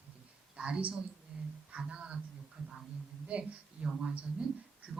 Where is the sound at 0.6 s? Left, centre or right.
Centre.